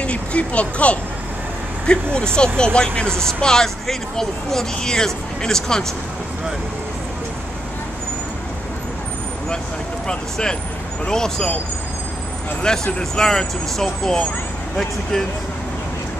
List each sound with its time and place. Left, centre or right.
0.0 s speech: left
10.0 s speech: centre
12.6 s speech: centre